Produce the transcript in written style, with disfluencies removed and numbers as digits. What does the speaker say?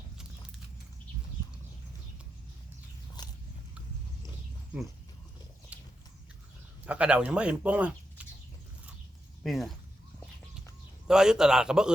ผักกระเดายังไม่เห็นป้งมา นี่นะ แต่ว่าอยู่ตลาดกับบ่